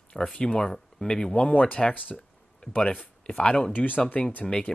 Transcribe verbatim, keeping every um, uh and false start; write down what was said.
or a few more, maybe one more text. But if, if I don't do something to make it